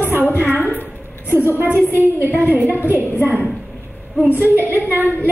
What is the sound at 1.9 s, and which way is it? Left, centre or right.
A woman's voice, right.